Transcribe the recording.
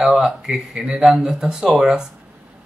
Que generando estas obras.